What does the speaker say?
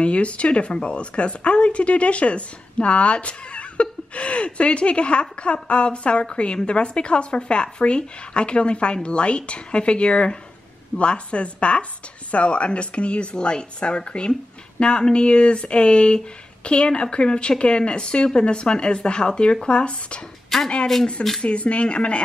I use two different bowls because I like to do dishes, not. So you take a half a cup of sour cream. The recipe calls for fat-free. I could only find light. I figure less is best, so I'm just gonna use light sour cream. Now I'm gonna use a can of cream of chicken soup, and this one is the Healthy Request. I'm adding some seasoning. I'm gonna